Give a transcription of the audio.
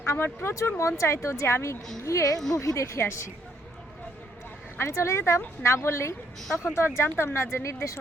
আমার প্রচুর মন চাইতো যে আমি গিয়ে মুভি দেখে আসি। আমি চলে যেতাম না বললেই, তখন তো আর জানতাম না যে নির্দেশনা।